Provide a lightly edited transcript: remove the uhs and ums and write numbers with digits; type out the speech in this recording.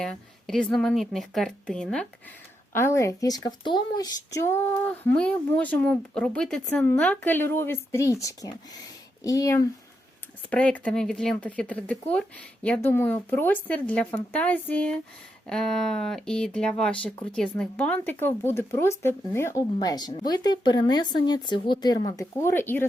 Різноманітних картинок. Але фішка в тому, що ми можемо робити це на кольорові стрічки. І з проектами від Лента Фетр Декор, я думаю, простір для фантазії і для ваших крутезних бантиків буде просто необмежений. Робити перенесення цього термодекору і